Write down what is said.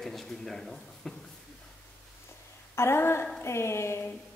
Que ens vindrà, no? Ara.